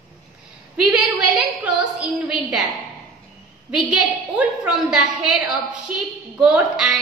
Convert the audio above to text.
We wear woolen clothes in winter. We get wool from the hair of sheep, goat.